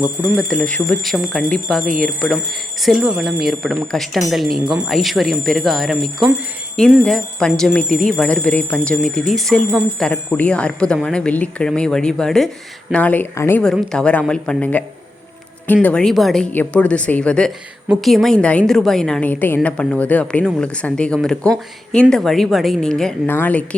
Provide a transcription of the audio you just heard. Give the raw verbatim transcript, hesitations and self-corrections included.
உங்கள் குடும்பத்தில் சுபிக்ஷம் கண்டிப்பாக ஏற்படும், செல்வ வளம் ஏற்படும், கஷ்டங்கள் நீங்கும், ஐஸ்வர்யம் பெருக ஆரம்பிக்கும். இந்த பஞ்சமி திதி, வளர்பிறை பஞ்சமி திதி, செல்வம் தரக்கூடிய அற்புதமான வெள்ளிக்கிழமை வழிபாடு நாளை அனைவரும் தவறாமல் பண்ணுங்க. இந்த வழிபாடை எப்பொழுது செய்வது, முக்கியமாக இந்த ஐந்து ரூபாய் நாணயத்தை என்ன பண்ணுவது அப்படின்னு உங்களுக்கு சந்தேகம் இருக்கும். இந்த வழிபாடை நீங்கள் நாளைக்கு